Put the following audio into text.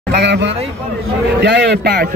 Tá gravando aí? E aí, parça?